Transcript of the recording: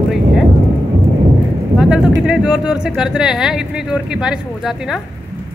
हो रही है। बादल तो कितने जोर जोर से गरज रहे हैं, इतनी जोर की बारिश हो जाती ना।